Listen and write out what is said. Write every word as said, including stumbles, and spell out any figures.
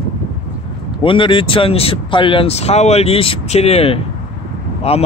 오늘 이천십팔 년 사월 이십칠 일.